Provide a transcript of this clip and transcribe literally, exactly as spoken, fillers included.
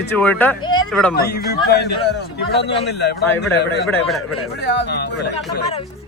തിരിച്ചു പോയിട്ട് ഇവിടെ വന്നു. ഇവിടെ ഒന്നും വന്നില്ല. ആ, ഇവിടെ ഇവിടെ ഇവിടെ ഇവിടെ ഇവിടെ ഇവിടെ ഇവിടെ.